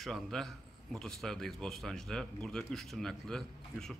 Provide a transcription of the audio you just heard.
Şu anda Motostar'dayız, Bostancı'da. Burada üç tırnaklı Yusuf.